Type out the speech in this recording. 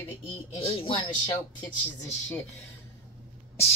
To eat, and she wanted to show pictures and shit.